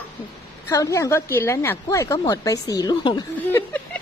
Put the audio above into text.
ข้าวเที่ยงก็กินแล้วเนี่ยกล้วยก็หมดไปสี่ลูก